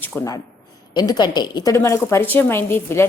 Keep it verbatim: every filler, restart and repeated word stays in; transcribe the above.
ఎందుకంటే ఇతడు మనకు పరిచయం అయింది విలన్.